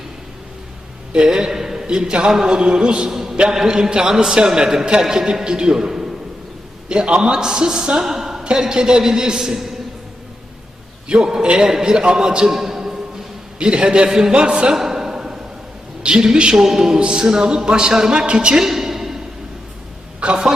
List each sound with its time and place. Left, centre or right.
1.1 s a sound: right
1.9 s speech: right
3.1 s a sound: centre
3.5 s a man's voice: centre
6.8 s a man's voice: right; by 9.7 s centre
11.1 s speech: centre
12.5 s a sound: centre
13.6 s speech: right
14.8 s a sound: centre
16.0 s a man's voice: right
18.7 s music: centre
20.2 s speech: right